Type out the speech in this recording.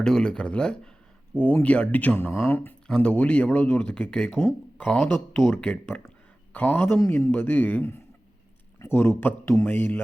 நடுவில் இருக்கிறதுல ஓங்கி அடித்தோன்னா அந்த ஒலி எவ்வளோ தூரத்துக்கு கேட்கும்? காதத்தோர் கேட்பர். காதம் என்பது ஒரு 10 மைல்.